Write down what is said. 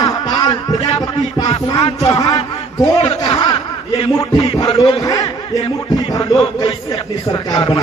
पाल, प्रजापति, पासवान, चौहान, गोड़, कहार, ये मुट्ठी भर लोग हैं। ये मुट्ठी भर लोग कैसे अपनी सरकार बना।